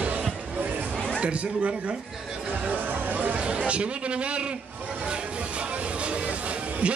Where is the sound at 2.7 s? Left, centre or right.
Right.